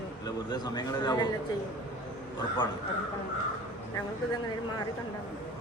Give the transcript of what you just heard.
അല്ല, വെറുതെ സമയങ്ങളെല്ലാം ചെയ്യും. ഉറപ്പാണ്. ഉറപ്പാണ്. ഞങ്ങൾക്കിതെങ്ങനെ മാറി കണ്ടാൽ മതി.